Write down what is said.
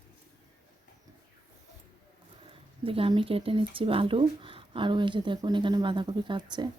এদিকে আমি কেটে নিচ্ছি আলু, আর ওই যে দেখুন এখানে বাঁধাকপি কাটছে।